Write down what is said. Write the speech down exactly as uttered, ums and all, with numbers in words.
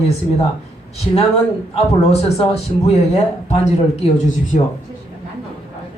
있습니다. 신랑은 앞으로 오셔서 신부에게 반지를 끼워 주십시오.